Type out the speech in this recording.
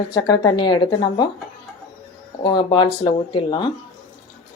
சர்க்கரை தண்ணியை எடுத்து நம்ம பால்ஸில் ஊற்றிடலாம்.